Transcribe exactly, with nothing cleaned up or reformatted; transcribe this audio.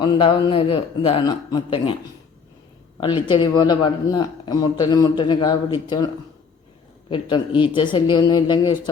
ഉണ്ടാവുന്നൊരു ഇതാണ് മത്തങ്ങ. വള്ളിച്ചെടി പോലെ പടർന്ന് മുട്ടിന് മുട്ടിന് കാ പിടിച്ച് കിട്ടും. ഈച്ച ശല്യമൊന്നും ഇല്ലെങ്കിൽ ഇഷ്ടം.